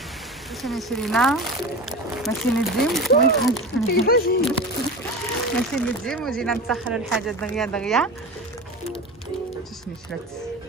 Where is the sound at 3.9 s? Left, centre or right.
Left.